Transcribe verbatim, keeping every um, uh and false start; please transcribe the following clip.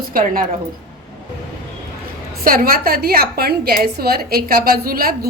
करणार आहोत. सर्वात आधी आपण गॅसवर एका बाजूला दूध.